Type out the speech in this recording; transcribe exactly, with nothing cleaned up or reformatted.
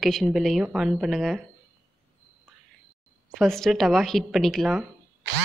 Notification பெல்லையும் on பண்ணுங்கள். First tawa heat பண்ணிக்கலாம்.